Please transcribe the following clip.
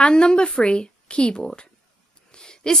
And number 3, keyboard. This